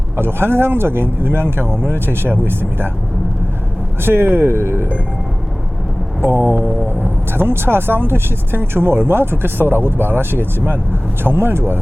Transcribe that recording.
아주 환상적인 음향 경험을 제시하고 있습니다. 사실 자동차 사운드 시스템이 좋으면 얼마나 좋겠어 라고도 말하시겠지만 정말 좋아요.